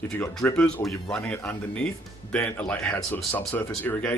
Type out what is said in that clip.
If you've got drippers or you're running it underneath, then like had sort of subsurface irrigation.